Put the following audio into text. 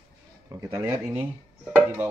Kalau kita lihat ini di bawah.